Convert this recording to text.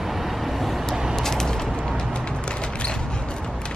(no speech)